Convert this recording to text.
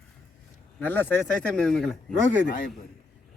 நல்லா சைஸாக மீன் மக்களே. ரோகு இது.